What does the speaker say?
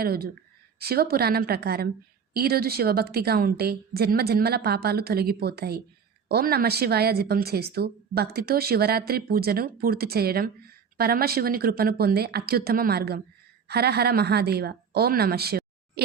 రోజు. శివపురాణం ప్రకారం ఈరోజు శివభక్తిగా ఉంటే జన్మ జన్మల పాపాలు తొలగిపోతాయి. ఓం నమఃశివాయ జపం చేస్తూ భక్తితో శివరాత్రి పూజను పూర్తి చేయడం పరమశివుని కృపను పొందే అత్యుత్తమ మార్గం. హర హర మహాదేవ. ఓం నమఃశివాయ.